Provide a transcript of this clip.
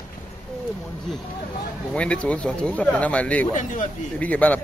Bomoi nde tozwa mpena malewa ebike bana.